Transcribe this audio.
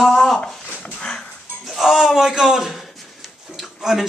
Oh my god! I'm in